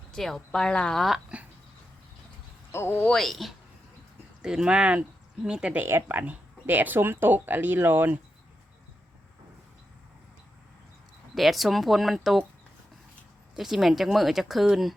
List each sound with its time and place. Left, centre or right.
0.1 s a woman's voice: centre
1.3 s a sound: centre
2.7 s speech: left
3.2 s speech: centre
4.4 s speech: centre
5.7 s speech: right
11.3 s speech: centre
13.6 s speech: centre